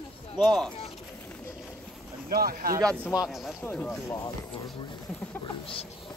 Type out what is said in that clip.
Lost. I'm not happy. You got swapped. Man, that's really rough. Lost. Worst.